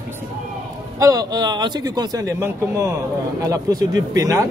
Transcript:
Alors, en ce qui concerne les manquements à la procédure pénale,